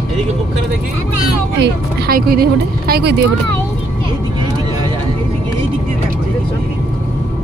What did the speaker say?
ଏଇ ହାଇ କହିଦେ ଗୋଟେ, ହାଇ କହିଦେ ଗୋଟେ।